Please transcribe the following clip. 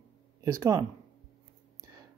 is gone.